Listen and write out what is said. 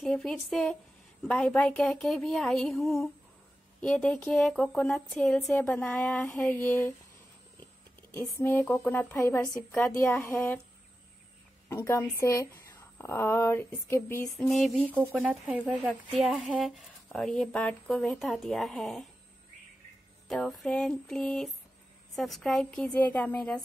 इसलिए फिर से बाय बाय कह के भी आई हूँ। ये देखिए कोकोनट सेल से बनाया है ये, इसमें कोकोनट फाइबर चिपका दिया है गम से, और इसके बीच में भी कोकोनट फाइबर रख दिया है और ये बाट को बैठा दिया है। तो friend please subscribe कीजिएगा मेरा।